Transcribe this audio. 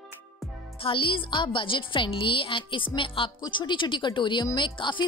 Thalis are budget friendly and इसमें आपको छोटी छोटी कटोरियों में काफ़ी